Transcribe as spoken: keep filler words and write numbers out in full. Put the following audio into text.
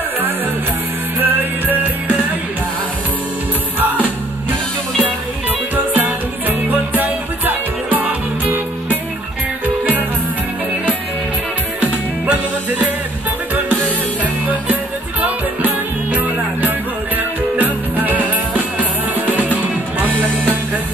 ลาลาลาเลยเลยเลยลา อยู่อยู่เมืองใดเราเป็นคนสายสองคนใจไม่ใจไม่บอก มันก็จะเล่นไม่คนเล่นแต่คนเล่นที่เขาเป็นมันโนลาน้องโบกันน้ำอา บอกแล้วก็